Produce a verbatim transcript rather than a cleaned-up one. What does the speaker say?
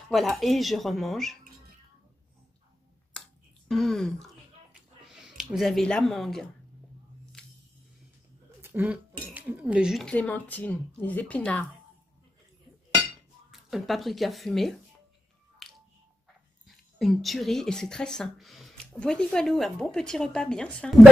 Voilà, et je remange. Mmh. Vous avez la mangue, mmh. Le jus de clémentine, les épinards, un paprika fumé, une tuerie, et c'est très sain. Voilà, voilà, un bon petit repas bien sain.